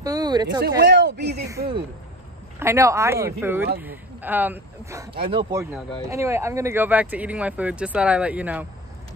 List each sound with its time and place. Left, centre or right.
0.0 s a sound: centre
0.7 s speech: right
2.6 s speech: centre
5.1 s speech: centre